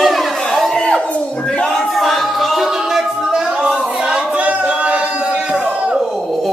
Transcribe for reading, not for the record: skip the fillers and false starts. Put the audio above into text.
Oh, they to the next level. Monsanto 1-0. Oh.